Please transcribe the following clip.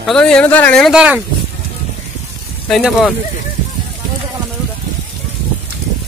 এনে দাঁড়ান, এনে দাঁড়ান। এই না বল।